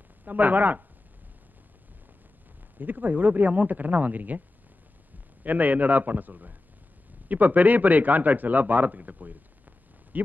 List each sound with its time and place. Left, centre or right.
0.2 s speech: right
2.8 s speech: right
5.4 s speech: right